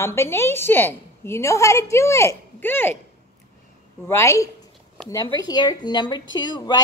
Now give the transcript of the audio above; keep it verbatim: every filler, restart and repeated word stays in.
Combination. You know how to do it. Good. Right, number here, number two, right.